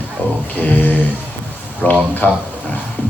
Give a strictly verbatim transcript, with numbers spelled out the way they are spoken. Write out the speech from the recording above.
โอเค พร้อมครับ